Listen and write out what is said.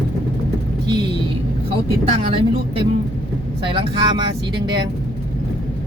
ที่เขาติดตั้งอะไรไม่รู้เต็มใส่หลังคามาสีแดงๆ